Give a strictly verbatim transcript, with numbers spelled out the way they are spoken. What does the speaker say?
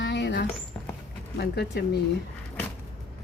นะ มันก็จะมี